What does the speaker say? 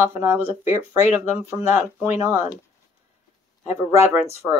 And I was afraid of them from that point on. I have a reverence for